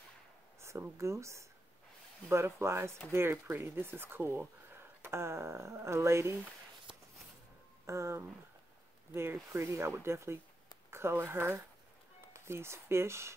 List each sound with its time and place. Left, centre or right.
0.6 s speech: right
7.8 s speech: right
9.1 s speech: right